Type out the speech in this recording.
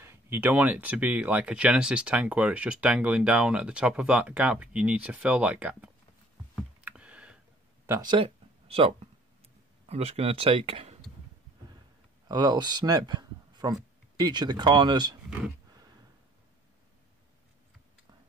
You don't want it to be like a Genesis tank where it's just dangling down at the top of that gap. You need to fill that gap. That's it. So I'm just going to take a little snip from each of the corners.